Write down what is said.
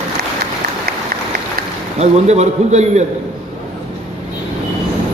आज वंदे भारत फुल झालेली आहे.